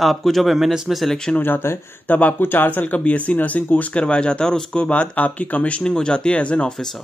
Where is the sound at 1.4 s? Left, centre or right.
Left.